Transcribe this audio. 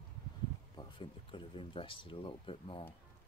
But I think they could have invested a little bit more.